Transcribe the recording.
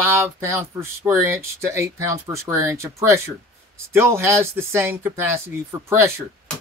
5 pounds per square inch to 8 pounds per square inch of pressure. Still has the same capacity for pressure.